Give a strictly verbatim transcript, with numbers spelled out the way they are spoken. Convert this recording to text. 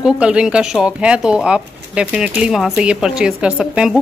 को कलरिंग का शौक है तो आप डेफिनेटली वहाँ से ये परचेज़ कर सकते हैं बुक।